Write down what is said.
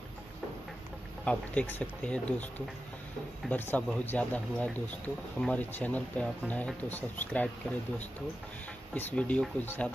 आप देख सकते हैं दोस्तों, वर्षा बहुत ज़्यादा हुआ है दोस्तों। हमारे चैनल पर आप नए हैं तो सब्सक्राइब करें दोस्तों। इस वीडियो को ज़्यादा।